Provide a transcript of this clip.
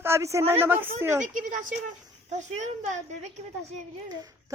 Abi seninle oynamak istiyor. Bebek gibi taşıyorum. Taşıyorum ben. Bebek gibi taşıyabiliyorum.